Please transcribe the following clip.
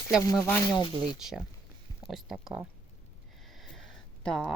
Для вмивання обличчя. Ось така. Так.